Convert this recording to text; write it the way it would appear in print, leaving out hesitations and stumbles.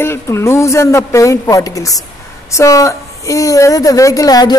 To loosen the paint particles. So ఈ ఏదైతే vehicle add.